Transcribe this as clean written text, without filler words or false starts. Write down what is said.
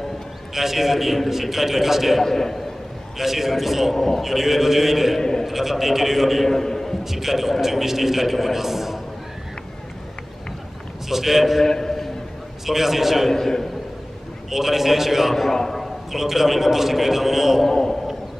来シーズンにしっかりと生かして、来シーズンこそより上の順位で戦っていけるようにしっかりと準備していきたいと思います。そして染谷選手、大谷選手がこのクラブに残してくれたものを。